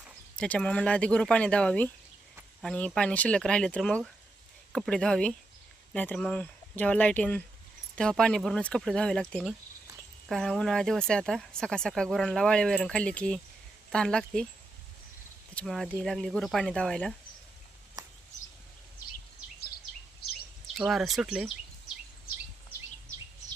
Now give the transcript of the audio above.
त्याच्यामुळे म्हणलं आधी गुरु पाणी दावावी आणि पाणी शिल्लक राहिले तर मग कपडे धुवावी, नाहीतर मग जेव्हा लाईट येईन तेव्हा पाणी भरूनच कपडे धुवावे लागते. नाही कारण उन्हाळा दिवस आहे आता, सकाळ सकाळ गुरांना वाळे वैरण खाल्ली की ताण लागते. त्याच्यामुळे आधी लागली गुरु पाणी दावायला. वारं सुटले.